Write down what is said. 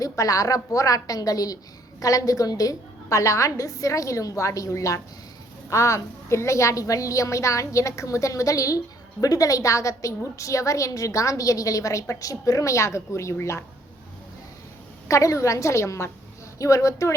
பல அற போராட்டங்களில் கலந்து கொண்டு பல ஆண்டு சிறையிலும் வாடியுள்ளார். ஆம், தில்லையாடி வள்ளியம்மைதான் எனக்கு முதன் முதலில் விடுதலை தாகத்தை ஊற்றியவர் என்று காந்தியடிகள் இவரை பற்றி பெருமையாக கூறியுள்ளார். கடலூர் அஞ்சலை அம்மாள். இவர்.